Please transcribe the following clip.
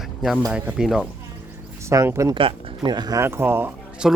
ยามบ่ายครับพี่น้อง ช่างเพิ่นกะนี่ล่ะหาข้อสรุป